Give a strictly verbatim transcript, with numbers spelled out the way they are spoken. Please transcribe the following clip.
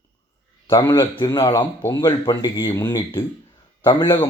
தமிழர் திருநாளாம் பொங்கல் பண்டிகையை முன்னிட்டு தமிழகம்.